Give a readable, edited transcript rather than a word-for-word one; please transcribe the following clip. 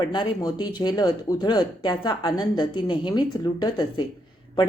पडणारे मोती झेलत उधळत त्याचा आनंद ती नेहमीच लुटत असे. पण.